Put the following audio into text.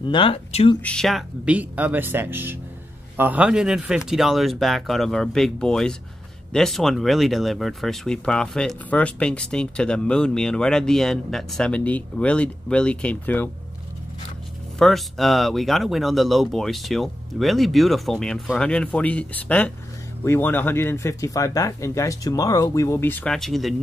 Not too shabby of a sesh. $150 back out of our big boys. This one really delivered for sweet profit. First pink stink to the moon, man. Right at the end, that 70 really, really came through. First, we got a win on the low boys too. Really beautiful, man. For 140 spent, we won 155 back. And guys, tomorrow we will be scratching the